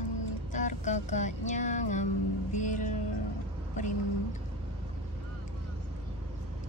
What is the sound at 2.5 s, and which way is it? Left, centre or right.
Vehicle, centre.